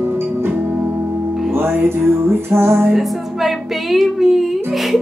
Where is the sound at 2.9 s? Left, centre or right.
Centre.